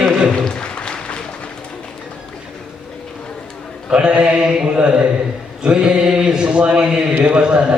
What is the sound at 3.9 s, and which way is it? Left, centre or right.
Speech, right.